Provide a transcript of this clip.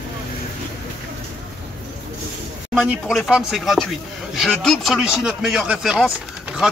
Armani pour les femmes, c'est gratuit. Je double celui-ci, notre meilleure référence, gratuit.